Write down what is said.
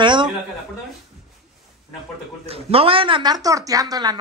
Pedo. Mira acá la puerta, ¿ves? Una puerta oculta, güey. No vayan a andar torteando en la noche.